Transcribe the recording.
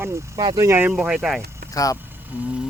มันปลาตัวใหญ่มันบ่ค่อยตาย ครับ